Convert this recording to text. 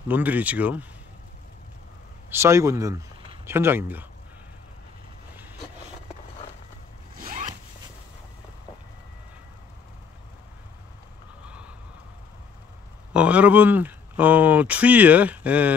논들이 지금 쌓이고 있는 현장입니다. 여러분, 추위에